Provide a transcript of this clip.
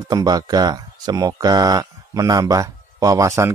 Tembaga. Semoga menambah wawasan.